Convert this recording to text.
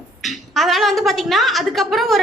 அதனால் வந்து பார்த்திங்கன்னா அதுக்கப்புறம் ஒரு